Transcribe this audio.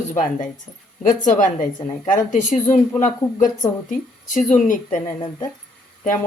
बांधायचं, गच्च बांधायचं नाही, कारण ते शिजून पुन्हा खूप गच्च होती, शिजून निघतं नाही नंतर. त्यामुळे.